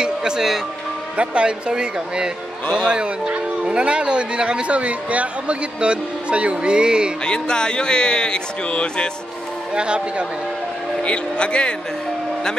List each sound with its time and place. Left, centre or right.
0.0 s music: centre
1.1 s speech: right
7.2 s music: centre
9.8 s speech: centre
11.0 s speech: left